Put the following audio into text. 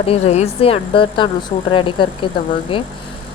رینج دے انڈر تہانوں سوٹ ریڈی کر کے دواں گے۔